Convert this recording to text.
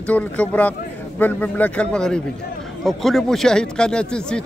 الكبرى بالمملكة المغربية. وكل مشاهد قناة الزيت.